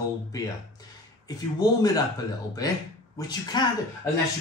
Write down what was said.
Cold beer. If you warm it up a little bit, which you can do, unless you